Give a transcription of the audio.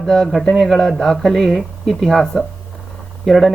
ಘಟನೆಗಳ ದಾಖಲೆಯೇ ಇತಿಹಾಸ. ಎರಡನೇ.